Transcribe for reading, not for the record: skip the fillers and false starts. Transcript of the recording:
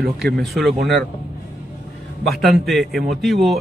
Los que me suelo poner bastante emotivo.